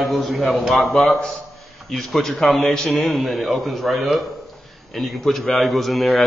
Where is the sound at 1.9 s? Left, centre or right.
Centre.